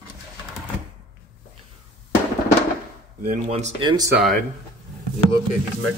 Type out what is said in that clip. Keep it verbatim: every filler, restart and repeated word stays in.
Then once inside, you locate these mechanisms.